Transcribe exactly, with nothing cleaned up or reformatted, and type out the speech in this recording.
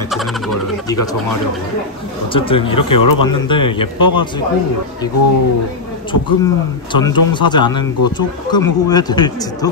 드는 걸 네가 정하려고. 어쨌든 이렇게 열어봤는데 예뻐가지고 이거 조금 전종 사지 않은 거 조금 후회될지도?